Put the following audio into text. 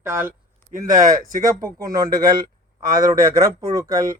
இந்த சிகப்பு கூன் வண்டுகள், அதனுடைய கிரப்புழுக்கள்,